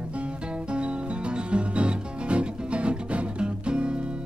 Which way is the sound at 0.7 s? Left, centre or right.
Right.